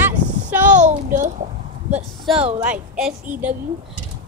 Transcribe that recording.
Not sold, but so, like S-E-W.